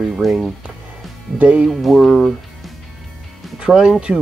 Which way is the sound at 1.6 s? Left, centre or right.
Centre.